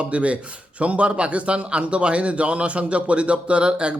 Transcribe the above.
দিবে। সোমবার পাকিস্তান আন্তঃবাহিনী জনসংযোগ পরিদপ্তরের এক